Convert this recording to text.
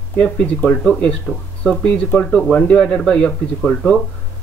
F is equal to ಎಷ್ಟು? So P is equal to 1 divided by F is equal to.